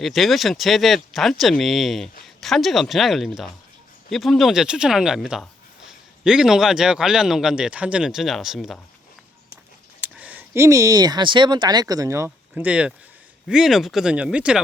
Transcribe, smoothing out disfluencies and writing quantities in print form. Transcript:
이 대거션 최대 단점이 탄저가 엄청나게 걸립니다. 이 품종은 제가 추천하는 거 아닙니다. 여기 농가는 제가 관리한 농가인데 탄저는 전혀 안 왔습니다. 이미 한 3번 따냈거든요. 근데 위에는 없거든요. 밑에를.